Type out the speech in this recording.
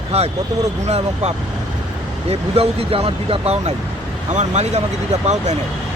খায়, কত বড় গুনাহ এবং পাপ। এ বোঝা উচিত যে আমার দুইটা পাও নাই, আমার মালিক আমাকে দুইটা পাও দেয় নাই।